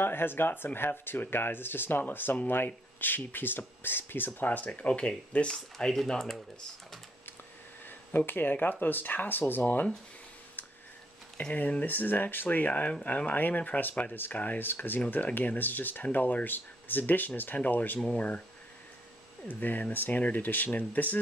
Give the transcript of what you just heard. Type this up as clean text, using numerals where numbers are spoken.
Has got some heft to it, guys. It's just not some light, cheap piece of plastic. Okay, this, I did not know this. Okay, I got those tassels on. And this is actually, I am impressed by this, guys, because, you know, again, this is just $10. This edition is $10 more than the standard edition, and this